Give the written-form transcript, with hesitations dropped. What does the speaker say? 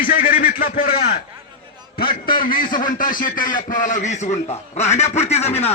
अतिशय गरिबीतला पोरगा आहे. फक्त 20 गुंठा शेती आहे या पोराला, 20 गुंठा राहण्यापुरती जमीन आहे.